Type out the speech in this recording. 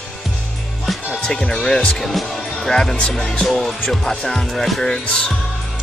I'm taking a risk and grabbing some of these old Joe Bataan records.